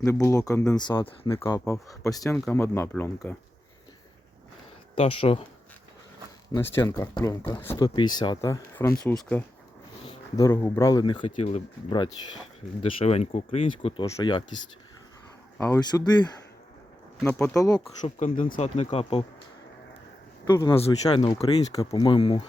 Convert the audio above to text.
Не було конденсат, не капав. По стінкам одна пленка. Та, що на стінках пленка 150 французька. Дорогу брали, не хотіли брати дешевеньку українську, то що якість. А ось сюди на потолок, щоб конденсат не капав. Тут у нас звичайна українська, по-моєму.